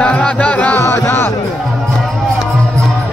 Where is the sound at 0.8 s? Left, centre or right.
Left.